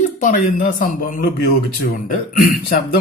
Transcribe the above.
ഈ പറയുന്ന സംഭവങ്ങൾ ഉപയോഗിച്ചുകൊണ്ട് ശബ്ദം.